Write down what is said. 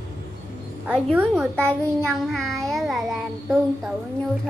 Ở dưới người ta ghi nhân 2 là làm tương tự như thế.